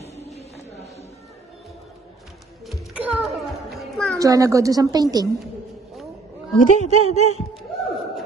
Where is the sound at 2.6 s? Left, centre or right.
Centre.